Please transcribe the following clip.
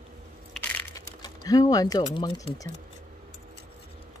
완전 엉망진창.